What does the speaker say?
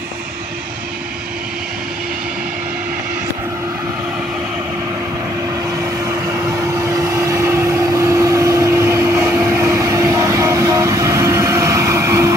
(no speech)